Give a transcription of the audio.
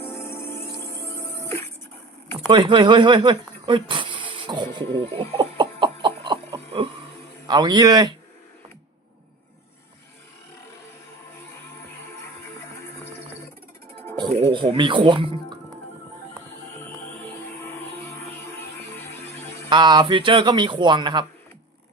เฮ้ยเฮ้ยเฮ้ยเฮ้ยเฮ้ยเฮ้ย โอ้โห เอางี้เลย โอ้โหโอ้โห มีควง ฟิวเจอร์ก็มีควงนะครับ